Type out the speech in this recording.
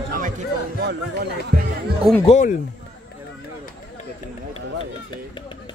Un gol. Un gol.